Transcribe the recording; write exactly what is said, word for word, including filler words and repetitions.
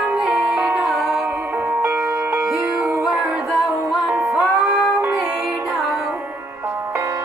Me now. You were the one for me now.